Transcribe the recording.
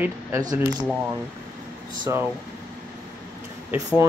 As it is long. So a 4